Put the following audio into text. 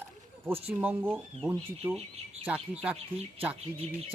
পশ্চিমবঙ্গ বঞ্চিত চাকরি প্রার্থী, চাকরিজীবী।